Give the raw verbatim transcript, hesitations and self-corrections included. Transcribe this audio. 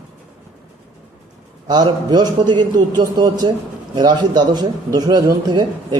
আর বৃহস্পতি কিন্তু উচ্চস্থ হচ্ছে রাশির দ্বাদশে দোসরা জুন থেকে।